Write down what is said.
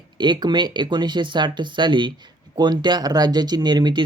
1 मे 1960 साली कोणत्या राज्याची निर्मिती?